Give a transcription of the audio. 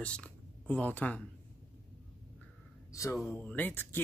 Of all time. So let's get